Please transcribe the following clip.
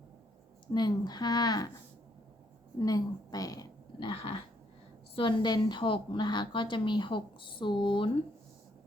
15 18 นะคะ ส่วนเด่น 6 นะคะ ก็จะมี 60